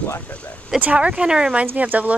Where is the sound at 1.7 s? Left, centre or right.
Right.